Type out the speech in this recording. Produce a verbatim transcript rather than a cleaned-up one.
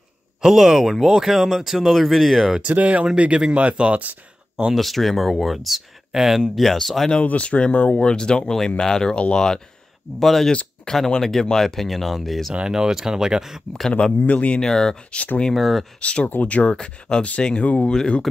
Hello and welcome to another video. Today I'm gonna be giving my thoughts on the Streamer Awards. And yes, I know the Streamer Awards don't really matter a lot, but I just kinda wanna give my opinion on these. And I know it's kind of like a kind of a millionaire streamer circle jerk of seeing who, who can